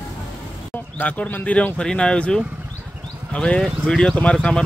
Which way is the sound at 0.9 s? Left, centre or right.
Centre.